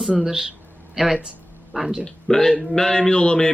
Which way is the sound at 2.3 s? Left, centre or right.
Centre.